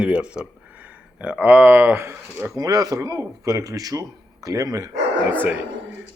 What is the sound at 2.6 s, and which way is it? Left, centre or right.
A man's voice, right.